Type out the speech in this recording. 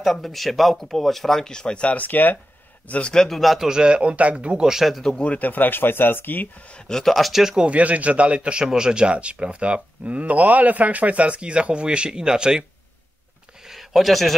Tam bym się bał kupować franki szwajcarskie, ze względu na to, że on tak długo szedł do góry, ten frank szwajcarski, że to aż ciężko uwierzyć, że dalej to się może dziać, prawda? No, ale frank szwajcarski zachowuje się inaczej. Chociaż jeżeli